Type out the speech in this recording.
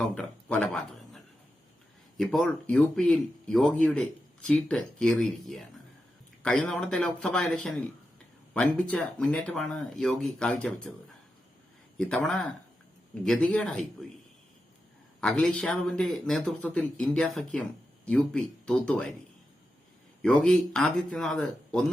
Encounter കൊലപാതകങ്ങൾ. ഇപ്പോൾ യുപിയിൽ യോഗിയുടെ ചീട്ട് കീറിയിരിക്കുകയാണ്. കഴിഞ്ഞ തവണത്തെ ലോക്സഭാ ഇലക്ഷനിൽ വൻപിച്ച മുന്നേറ്റമാണ് യോഗി കാഴ്ചവെച്ചത്. ഇത്തവണ ഗതികേടായിപ്പോയി. അഖിലേഷ് യാദവിന്റെ നേതൃത്വത്തിൽ ഇന്ത്യ സഖ്യം യുപി തൂത്തുവാരി. യോഗി ആദിത്യനാഥ് ഒന്ന്.